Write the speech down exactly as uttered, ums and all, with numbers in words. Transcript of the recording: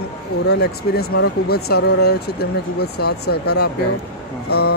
Overall experience મારો ખૂબ જ સારો રહ્યો છે. તેમણે ખૂબ જ સાથ સહકાર આપ્યો.